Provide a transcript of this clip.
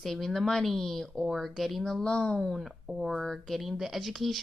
Saving the money or getting the loan or getting the education.